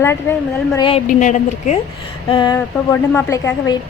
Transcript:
வரலாற்றிலே முதல் முறையாக இப்படி நடந்திருக்கு. இப்போ பொண்ணு மாப்பிள்ளைக்காக வெயிட்.